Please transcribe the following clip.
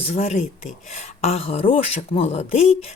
Зварити, а горошок молодий.